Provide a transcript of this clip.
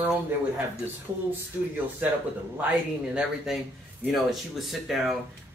Room. They would have this whole studio set up with the lighting and everything, you know, and she would sit down.